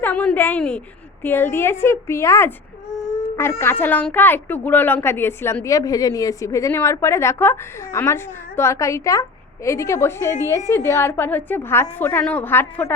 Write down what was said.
তেমন দেয়নি, তেল দিয়েছি, পেঁয়াজ আর কাঁচা লঙ্কা, একটু গুঁড়ো লঙ্কা দিয়েছিলাম, দিয়ে ভেজে নিয়েছি। ভেজে নেওয়ার পরে দেখো আমার তরকারিটা এইদিকে বসিয়ে দিয়েছি। দেওয়ার পর হচ্ছে ভাত ফোটানো।